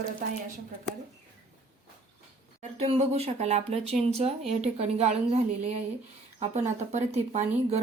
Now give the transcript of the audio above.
करत आहे अशा प्रकारे. तर तुम्ही बघू शकाल, आपलं चिंच या ठिकाणी गाळून झालेले आहे. आपण आता परत हे पाणी गरम.